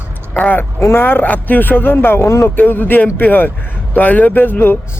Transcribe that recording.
আর ওনার আত্মীয় স্বজন বা অন্য কেউ যদি এমপি হয় তাহলে বেচবো।